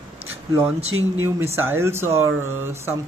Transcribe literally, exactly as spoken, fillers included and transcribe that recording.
Launching new missiles or uh, something.